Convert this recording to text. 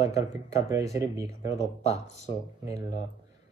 Campionato di Serie B, campionato pazzo nel